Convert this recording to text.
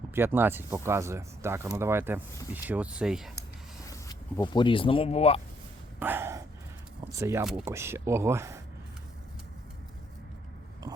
15 показує. Так, а ну давайте ще оцей. Бо по-різному бува. Оце яблуко ще. Ого.